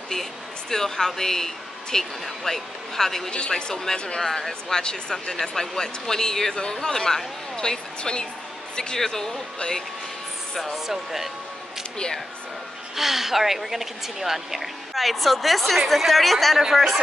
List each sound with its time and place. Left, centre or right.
0.1 s a woman's voice: centre
3.3 s a woman's voice: left
10.6 s speech: centre
12.9 s speech: centre